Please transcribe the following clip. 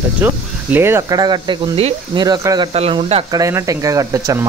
కట్టచ్చు. లేదు అక్కడ కట్టేకుంది, మీరు అక్కడ కట్టాలనుకుంటే అక్కడైనా టెంకాయ కట్టచ్చు అనమాట.